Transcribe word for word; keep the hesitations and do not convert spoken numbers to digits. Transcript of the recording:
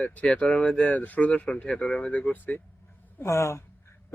থিয়েটারের মধ্যে, সুদর্শন থিয়েটারের মধ্যে করছি। হ্যাঁ।